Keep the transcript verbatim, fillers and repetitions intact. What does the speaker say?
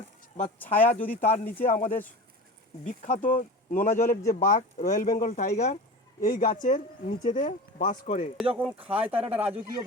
বা ছায়া যদি তার নিচে আমাদের বিখ্যাত নোনা জলের যে বাঘ রয়্যাল বেঙ্গল টাইগার এই গাছের নিচেতে বাস করে। যখন খায় তার একটা রাজকীয়।